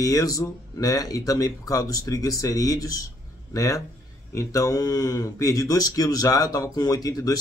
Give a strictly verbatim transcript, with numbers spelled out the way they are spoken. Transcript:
Peso, né? E também por causa dos triglicerídeos, né? Então, perdi dois quilos já, eu tava com oitenta e dois.